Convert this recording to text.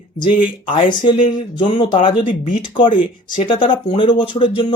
যে আইএসএল এর জন্য তারা যদি বিট করে, সেটা তারা 15 বছরের জন্য।